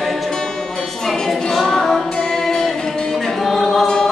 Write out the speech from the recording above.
Ai început în noi până la sfârșit. Pune mâinile noastre.